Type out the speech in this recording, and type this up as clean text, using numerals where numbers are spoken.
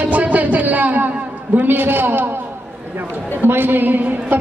75 जिल्ला घुमेर मैले।